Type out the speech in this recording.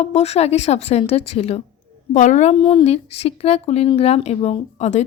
অবশ্য আগে sub centre ছিল। বলরাম মন্দির শিকরা কুলীন গ্রাম এবং অদ্বৈত।